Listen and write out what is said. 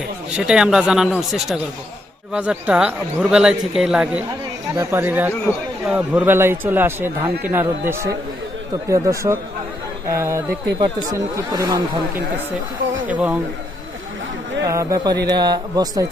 সেটাই আমরা জানানোর চেষ্টা করব। বাজারটা ভোরবেলায় থেকেই লাগে, ব্যাপারীরা খুব ভোরবেলায় চলে আসে ধান কেনার উদ্দেশ্যে। তো প্রিয় দর্শক, দেখতেই পারতেছেন কি পরিমাণ ধান কিনতেছে এবং ব্যাপারীরা বস্তায়।